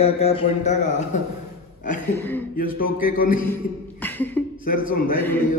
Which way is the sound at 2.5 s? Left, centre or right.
Left.